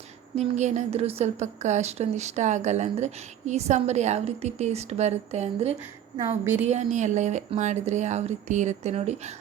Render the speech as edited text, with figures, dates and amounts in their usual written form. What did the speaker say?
ನಿಮಗೇನಾದರೂ ಸ್ವಲ್ಪ ಅಷ್ಟೊಂದು ಇಷ್ಟ ಆಗಲ್ಲ ಅಂದರೆ ಈ ಸಾಂಬಾರು ಯಾವ ರೀತಿ ಟೇಸ್ಟ್ ಬರುತ್ತೆ ಅಂದರೆ, ನಾವು ಬಿರಿಯಾನಿ ಎಲ್ಲ ಮಾಡಿದರೆ ಯಾವ ರೀತಿ ಇರುತ್ತೆ ನೋಡಿ.